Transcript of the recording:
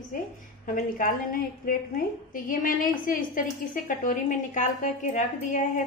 इसे हमें निकाल लेना है एक प्लेट में। तो ये मैंने इसे इस तरीके से कटोरी में निकाल करके रख दिया है।